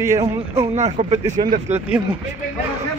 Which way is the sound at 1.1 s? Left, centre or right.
Centre.